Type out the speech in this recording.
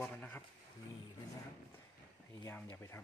มันนะครับ นี่เลยนะครับ พยายามอย่าไปทำ